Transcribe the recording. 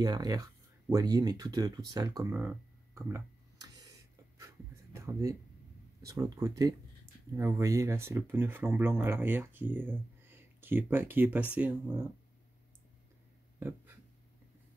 À l'arrière, ou allié, mais toute sale comme là. Hop, on va s'attarder sur l'autre côté. Là, vous voyez, là, c'est le pneu flanc blanc à l'arrière qui est passé, hein, voilà. Hop.